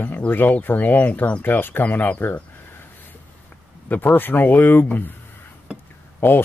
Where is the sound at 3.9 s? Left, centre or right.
Left.